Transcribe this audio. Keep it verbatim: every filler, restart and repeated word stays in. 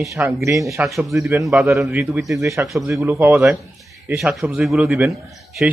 Green শাকসবজি দিবেন, বাজারের ঋতুভিত্তিক যে শাকসবজিগুলো পাওয়া যায় এই শাকসবজিগুলো দিবেন। সেই।